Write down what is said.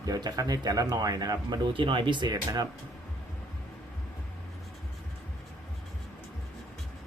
เดี๋ยวจะคัดให้แต่ละหน่อยนะครับ มาดูที่หน่อยพิเศษนะครับ